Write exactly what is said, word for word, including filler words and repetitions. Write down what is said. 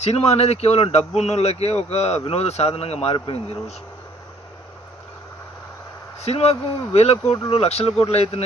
Cinema అనేది కేవలం డబ్బు ఉన్నోళ్ళకే ఒక వినోద సాధనంగా మారిపోయింది ఈరోజు. సినిమాకు వేల కోట్లు, లక్షల కోట్లు అవుతున్నాయి.